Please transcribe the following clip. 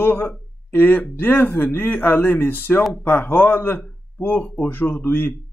Et bienvenue à l'émission Parole pour aujourd'hui.